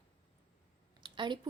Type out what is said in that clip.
आणि.